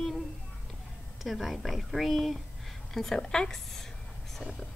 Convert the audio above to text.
Divide by 3, and so x, so